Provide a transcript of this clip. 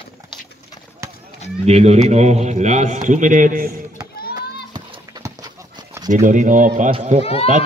Delorino, last 2 minutes. Delorino pass to.